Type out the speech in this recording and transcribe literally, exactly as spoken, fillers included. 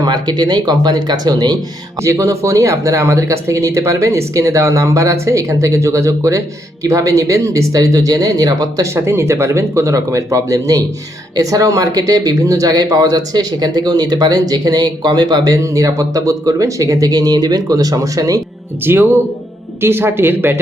মার্কেটে নেই, কোম্পানির কাছেও নেই। যে কোনো ফোনই আপনারা আমাদের কাছ থেকে নিতে পারবেন। স্ক্রিনে দেওয়া নাম্বার আছে, এখান থেকে যোগাযোগ করে কিভাবে নেবেন বিস্তারিত জেনে নিরাপত্তার সাথে নিতে পারবেন, কোনো রকমের প্রবলেম নেই। এছাড়াও মার্কেটে বিভিন্ন জায়গায় পাওয়া যাচ্ছে, সেখান থেকেও নিতে পারেন। যেখানে কমে পাবেন, নিরাপত্তা বোধ করবেন, সেখান থেকেই নিয়ে নেবেন, কোনো সমস্যা নেই। জিও টি থার্টির ব্যাটারি।